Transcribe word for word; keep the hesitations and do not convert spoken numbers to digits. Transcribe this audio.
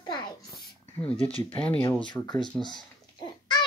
Guys. I'm gonna get you pantyhose for Christmas.